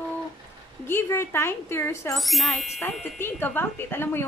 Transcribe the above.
Give your time to yourself na. It's time to think about it. Alam mo yun?